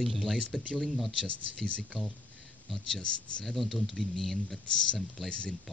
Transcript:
Place, but healing not just physical, not just, I don't want to be mean, but some places in